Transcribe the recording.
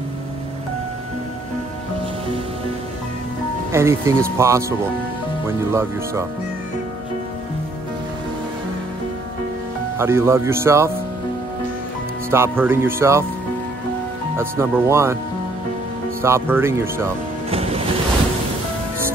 Anything is possible when you love yourself. How do you love yourself? Stop hurting yourself. That's number one. Stop hurting yourself.